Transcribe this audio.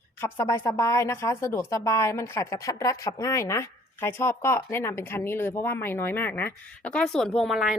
ขับสบายๆนะคะ สะดวกสบายมันขัดกระทัดรัดขับง่ายนะ ใครชอบก็แนะนำเป็นคันนี้เลยเพราะว่าไมล์น้อยมากนะ แล้วก็ส่วนพวงมาลัย